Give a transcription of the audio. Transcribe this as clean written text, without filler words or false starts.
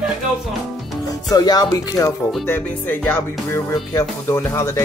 So y'all be careful. With that being said, y'all be real, real careful during the holiday.